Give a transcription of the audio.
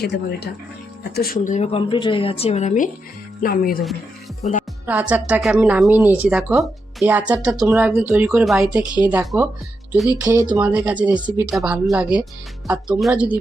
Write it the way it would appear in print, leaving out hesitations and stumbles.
খেতে পারো। এটা এত সুন্দর। এবার কমপ্লিট হয়ে গেছে, এবার আমি নামিয়ে দেবো। আচারটাকে আমি নামিয়ে নিয়েছি। দেখো, এই আচারটা তোমরা একদিন তৈরি করে বাড়িতে খেয়ে দেখো। যদি খেয়ে তোমাদের কাছে রেসিপিটা ভালো লাগে আর তোমরা যদি